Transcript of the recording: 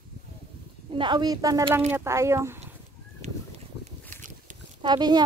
Inaawitan na lang niya tayo. Sabi niya,